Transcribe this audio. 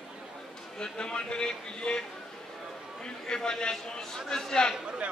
Je demanderai qu'il y ait une évaluation spéciale.